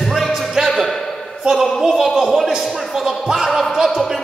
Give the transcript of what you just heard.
Pray together for the move of the Holy Spirit, for the power of God to be.